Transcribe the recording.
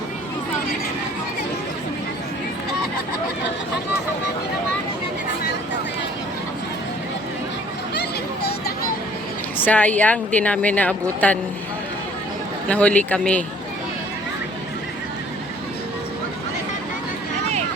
Sayang, di namin naabutan. Nahuli kami.